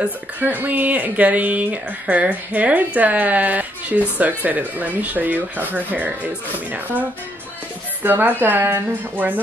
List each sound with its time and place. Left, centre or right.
0.4 s speech: right
8.0 s speech: right